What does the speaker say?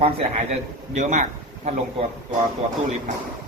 ความเสียหายจะเยอะมาก ถ้าลงตัวตู้ลิฟต์นะ